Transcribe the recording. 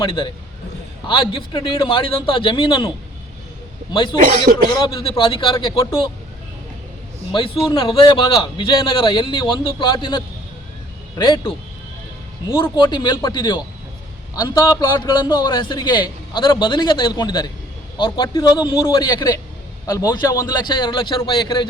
ಮಾಡಿದ್ದಾರೆ. ಆ gift deed ಮಾಡಿದಂಥ ಜಮೀನನ್ನು ಮೈಸೂರು ನಗರಾಭಿವೃದ್ಧಿ ಪ್ರಾಧಿಕಾರಕ್ಕೆ ಕೊಟ್ಟು, ಮೈಸೂರಿನ ಹೃದಯ ಭಾಗ ವಿಜಯನಗರ, ಎಲ್ಲಿ ಒಂದು ಪ್ಲಾಟಿನ ರೇಟು 3 ಕೋಟಿ ಮೇಲ್ಪಟ್ಟಿದೆಯೋ ಅಂಥ ಪ್ಲಾಟ್ಗಳನ್ನು ಅವರ ಹೆಸರಿಗೆ ಅದರ ಬದಲಿಗೆ ತೆಗೆದುಕೊಂಡಿದ್ದಾರೆ. ಅವ್ರು ಕೊಟ್ಟಿರೋದು 3.5 ಎಕರೆ. ಅಲ್ಲಿ ಬಹುಶಃ 1 ಲಕ್ಷ 2 ಲಕ್ಷ ರೂಪಾಯಿ ಎಕರೆ.